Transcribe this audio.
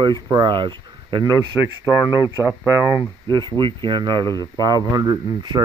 Place prize. And those 6 Starnotes I found this weekend out of the 500 and